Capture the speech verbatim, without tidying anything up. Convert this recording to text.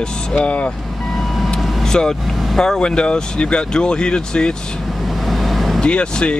Uh, so power windows, you've got dual heated seats, D S C.